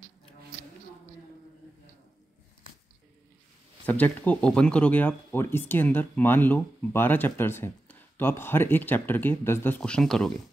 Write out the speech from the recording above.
Subject को open करोगे आप और इसके अंदर मान लो 12 चैप्टर्स हैं, तो आप हर एक चैप्टर के 10-10 क्वेश्चन करोगे।